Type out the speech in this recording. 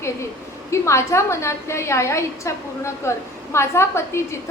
केली की माझ्या मनातल्या या या इच्छा पूर्ण कर, माझा पती जिथं.